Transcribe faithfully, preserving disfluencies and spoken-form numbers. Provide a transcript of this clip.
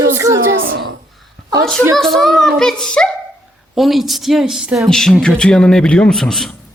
Kalacağız. Aa, Aç şurada su var yakalanma. pet şişe. Onu içti ya işte. İşin kötü yanı ne biliyor musunuz?